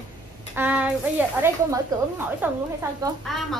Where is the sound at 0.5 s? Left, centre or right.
Centre.